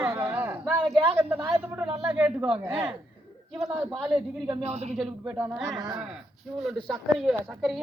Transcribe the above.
நான் கேட்க இந்த நாயத்தை மட்டும் நல்லா கேட்டுக்கோங்க. இவன் தான் பால் டிகிரி கம்மியா வந்து சொல்லிவிட்டு போயிட்டானா. இவங்களோட சர்க்கரையும்.